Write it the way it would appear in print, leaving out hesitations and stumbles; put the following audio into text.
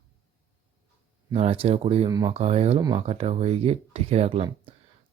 নাড়াচাড়া করে মাখা হয়ে গেল। মাখাটা হয়ে গিয়ে ঢেকে রাখলাম।